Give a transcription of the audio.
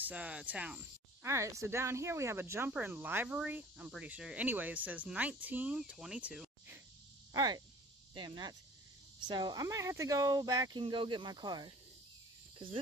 Town. Alright, so down here we have a jumper and livery, I'm pretty sure. Anyway, it says 1922. Alright, damn nuts. So I might have to go back and go get my car, because this